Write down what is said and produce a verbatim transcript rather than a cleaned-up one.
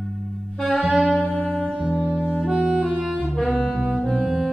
(no speech)